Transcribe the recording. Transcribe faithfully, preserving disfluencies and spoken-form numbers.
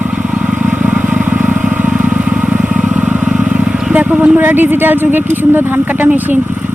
দেখো বন্ধুরা, ডিজিটাল যুগে কি সুন্দর ধান কাটা মেশিন।